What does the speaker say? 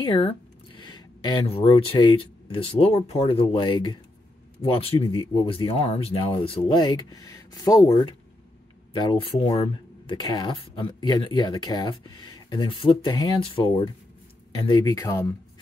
Here and rotate this lower part of the leg, well, excuse me, what was the arms, now it's the leg, forward. That'll form the calf. The calf. And then flip the hands forward, and they become